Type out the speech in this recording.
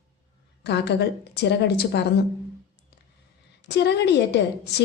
കാക്കകൾ ചിറകടിച്ചു പറന്നു. ചിറകടിയേറ്റ്.